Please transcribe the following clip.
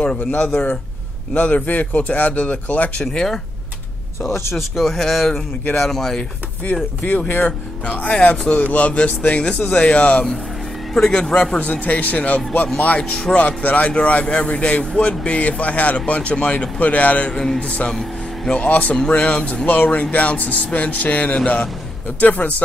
Sort of another vehicle to add to the collection here. So let's just go ahead and get out of my view here. Now, I absolutely love this thing. This is a pretty good representation of what my truck that I drive every day would be if I had a bunch of money to put at it into some, awesome rims and lowering down suspension and different stuff.